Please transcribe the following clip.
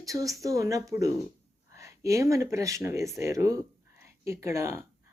చూస్తూ ఉన్నప్పుడు ఏమని ప్రశ్న వేశారు ఇక్కడ?